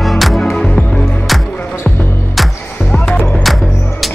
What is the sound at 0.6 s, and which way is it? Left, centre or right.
Music, centre.